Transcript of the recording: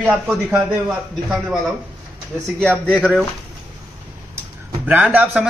आपको दिखाने वाला हूँ। जैसे कि आप देख रहे हो, ब्रांड आप समझ।